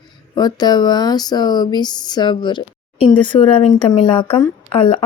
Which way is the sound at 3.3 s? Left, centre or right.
Left.